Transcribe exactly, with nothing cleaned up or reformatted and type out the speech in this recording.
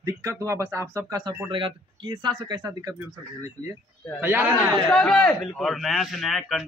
दिक्कत हुआ, बस आप सबका सपोर्ट रहेगा तो कैसा से कैसा दिक्कत भी हम सब झेलने के लिए तैयार है ना? और नया से नया।